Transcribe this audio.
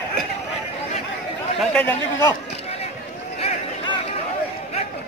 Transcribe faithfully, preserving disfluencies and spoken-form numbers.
चल चल जल्दी घुसो।